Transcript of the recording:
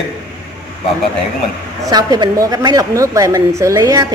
Vào cơ thể của mình. Sau khi mình mua cái máy lọc nước về mình xử lý.